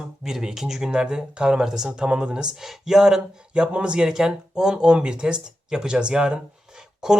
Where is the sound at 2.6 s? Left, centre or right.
Centre; by 3.9 s right.